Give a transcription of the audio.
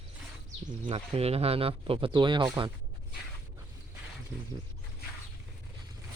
หนักอยู่นะฮะเนาะเปิดประตูให้เขาก่อน